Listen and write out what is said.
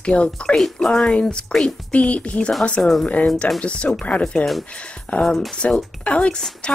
Great lines, great feet. He's awesome, and I'm just so proud of him. So Alex.